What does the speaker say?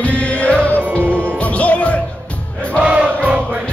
Vamos, homens! Em boa companhia.